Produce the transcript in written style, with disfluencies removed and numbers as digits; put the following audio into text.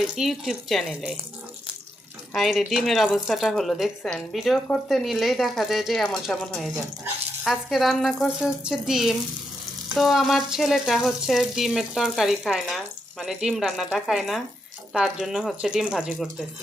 YouTube চ্যানেলে। High রে, ডিমের অবস্থাটা হলো দেখছেন, ভিডিও করতে নিলেই দেখা যায় যে এমন সেমন হয়ে যায়। আজকে রান্না করছে হচ্ছে ডিম। তো আমার ছেলেটা হচ্ছে ডিমের তরকারি খায় না, মানে ডিম রান্নাটা খায় না, তার জন্য হচ্ছে ডিম ভাজি করতেছি।